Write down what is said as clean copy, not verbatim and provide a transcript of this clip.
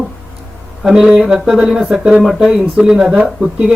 ಆಮೇಲೆ ರಕ್ತದಲ್ಲಿನ ಸಕ್ಕರೆ ಮಟ್ಟ ಇನ್ಸುಲಿನ್ ಅದ. ಕುತ್ತಿಗೆ.